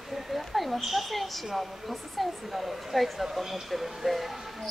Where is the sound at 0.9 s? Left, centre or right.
Centre.